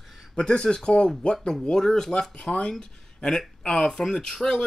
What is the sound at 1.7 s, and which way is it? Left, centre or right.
Speech, centre.